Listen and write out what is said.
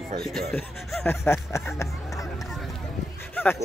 First strike.